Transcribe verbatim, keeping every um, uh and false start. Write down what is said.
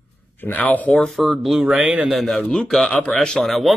An Al Horford Blue Rain, and then the Luka upper echelon. At one